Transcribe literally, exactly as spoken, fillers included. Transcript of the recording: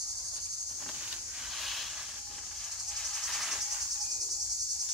(no speech)